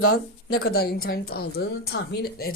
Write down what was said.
Ne kadar internet aldığını tahmin.